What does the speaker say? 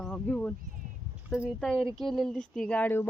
घेऊन सगळी तयारी केलेली दिसती गाडी.